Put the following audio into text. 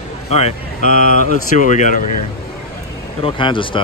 All right, let's see what we got over here. Got all kinds of stuff.